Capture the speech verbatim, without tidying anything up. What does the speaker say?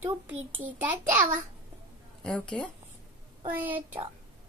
Do piti da tela. É o quê? Olha só.